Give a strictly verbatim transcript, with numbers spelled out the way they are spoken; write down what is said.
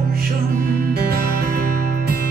Ocean.